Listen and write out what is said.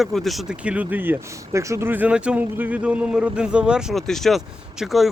Дякувати, що такі люди є. Так що, друзі, на цьому буду відео номер один завершувати. Зараз чекаю.